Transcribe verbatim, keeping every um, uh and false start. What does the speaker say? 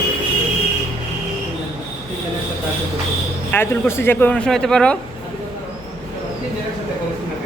আয়াতুল কুরসি যে কোনো শোনাইতে পারো।